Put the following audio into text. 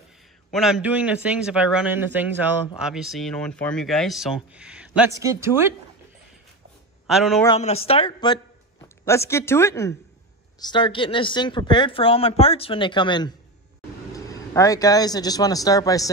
When I'm doing the things, if I run into things, I'll obviously, you know, inform you guys. So let's get to it. I don't know where I'm going to start, but let's get to it and start getting this thing prepared for all my parts when they come in. All right, guys, I just want to start by saying